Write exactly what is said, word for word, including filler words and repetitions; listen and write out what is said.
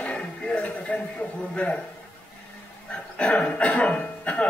Η οποία θα κάνει πιο χλωμερά.